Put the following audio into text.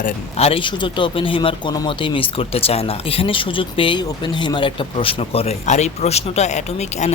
আর এই সুযোগটা ওপেনহেইমার কোনো মতেই মিস করতে চায় না। এখানে সুযোগ পেয়েই ওপেনহেইমার একটা প্রশ্ন করে, আর এই প্রশ্নটা অ্যাটমিক।